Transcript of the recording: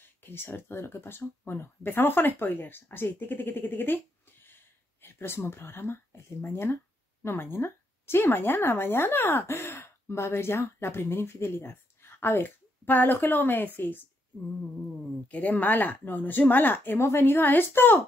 ¿Queréis saber todo lo que pasó? Bueno, empezamos con spoilers. Así, tiqui, tiqui, tiqui, tiqui, tiqui. El próximo programa, el de mañana. ¿No mañana? Sí, mañana, mañana. Va a haber ya la primera infidelidad. A ver, para los que luego me decís que eres mala. No, no soy mala. Hemos venido a esto.